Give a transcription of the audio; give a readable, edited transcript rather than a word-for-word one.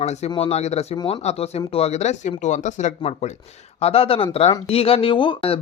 Sim 1 ಆಗಿದ್ರೆ sim 1 ಅಥವಾ sim 2 ಆಗಿದ್ರೆ ಸಿಮ್ 2 ಅಂತ ಸೆಲೆಕ್ಟ್ ಮಾಡ್ಕೊಳ್ಳಿ. ಅದಾದ ನಂತರ ಈಗ ನೀವು